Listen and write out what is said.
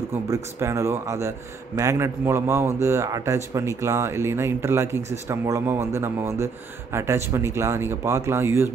இருக்கும் பிரிக்ஸ் பேனலும். அதை மேக்னெட் மூலமாக வந்து அட்டாச் பண்ணிக்கலாம், இல்லைன்னா இன்டர்லாக்கிங் சிஸ்டம் மூலமாக வந்து நம்ம வந்து அட்டாச் பண்ணிக்கலாம். நீங்கள் பார்க்கலாம், யூஎஸ்.